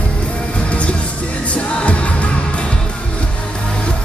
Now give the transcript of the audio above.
Just in time.